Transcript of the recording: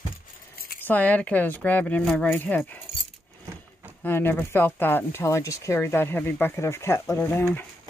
Sciatica is grabbing in my right hip. I never felt that until I just carried that heavy bucket of cat litter down.